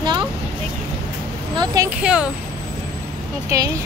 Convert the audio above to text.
No? No, thank you. Okay.